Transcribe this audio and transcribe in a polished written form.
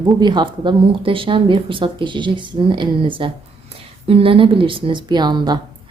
Bu bir haftada muhteşem bir fırsat geçecek sizin elinize. Ünlenebilirsiniz bir anda.